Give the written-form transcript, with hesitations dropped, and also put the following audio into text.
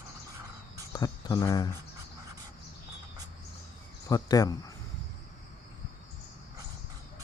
พัฒนา พ่อแต้ม